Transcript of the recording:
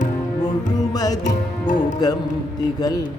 முழுமதி முகம் திகழ்.